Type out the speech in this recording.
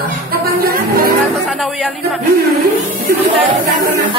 Kepanjangan Sanawiyah 5.